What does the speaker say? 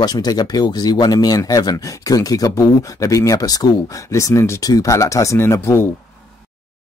Watch me take a pill because he wanted me in heaven. He couldn't kick a ball, they beat me up at school. Listening to Tupac like Tyson in a brawl.